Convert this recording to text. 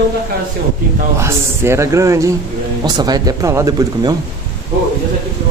Da casa, assim, ó, quintal. Nossa, era grande, hein? Grande. Nossa, vai até pra lá depois do caminhão? Pô, já daqui.